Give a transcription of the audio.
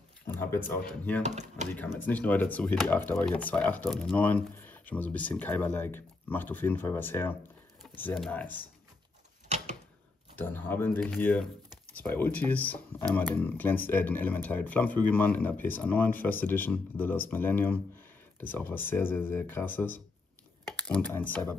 Und habe jetzt auch dann hier, also die kam jetzt nicht neu dazu, hier die 8, aber jetzt zwei 8er und eine 9. Schon mal so ein bisschen Kaiba-like. Macht auf jeden Fall was her. Sehr nice. Dann haben wir hier zwei Ultis. Einmal den Elemental Flammflügelmann in der PSA 9 First Edition, The Lost Millennium. Das ist auch was sehr, sehr, sehr Krasses. Und ein Cyber